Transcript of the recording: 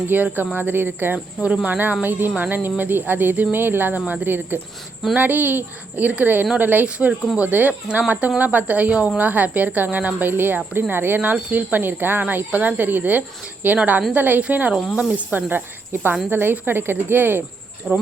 எங்கேயோ இருக்க மாதிரி இருக்கேன். ஒரு மன அமைதி, மன நிம்மதி அது எதுவுமே இல்லாத மாதிரி இருக்குது. முன்னாடி இருக்கிற என்னோடய லைஃப் இருக்கும்போது நான் மற்றவங்களாம் பார்த்து ஐயோ அவங்களாம் ஹாப்பியாக இருக்காங்க, நம்ம இல்லையே அப்படின்னு நிறைய நாள் ஃபீல் பண்ணியிருக்கேன். ஆனால் இப்போ தான் தெரியுது, என்னோடய அந்த லைஃபே நான் ரொம்ப மிஸ் பண்ணுறேன். இப்போ அந்த லைஃப் கிடைக்கிறதுக்கே ரொம்ப.